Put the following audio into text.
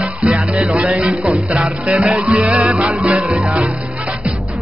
Mi anhelo de encontrarte me lleva al pedregal.